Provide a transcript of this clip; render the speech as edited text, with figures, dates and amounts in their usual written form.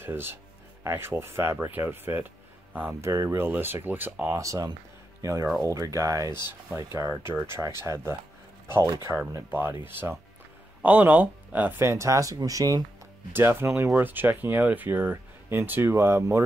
His actual fabric outfit, very realistic, looks awesome. You know, our older guys like our Duratrax had the polycarbonate body. So all in all, a fantastic machine, definitely worth checking out if you're into motor.